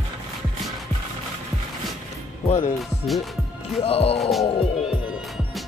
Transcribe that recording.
What is it? Yo!